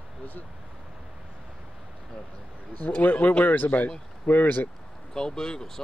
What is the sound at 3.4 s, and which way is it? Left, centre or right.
Speech, left.